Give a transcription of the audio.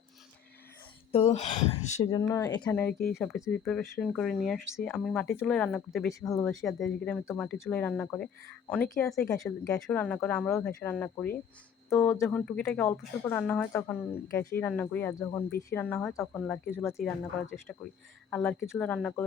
তো সেজন্য এখানে আর কি সব কিছু প্রিপারেশন করে নিয়ে আসছি। আমি মাটির চুলায় রান্না করতে বেশি ভালোবাসি, আর দেশ গ্রামে তো মাটির চুলায় রান্না করে। অনেকেই আছে গ্যাসেও রান্না করে, আমরাও গ্যাসে রান্না করি। তো যখন টুকিটাকি অল্প স্বল্প রান্না হয় তখন গ্যাসেই রান্না করি, আর যখন বেশি রান্না হয় তখন লার্কি চুলাতেই রান্না করার চেষ্টা করি। আর লার্কি চুলা রান্না করলে।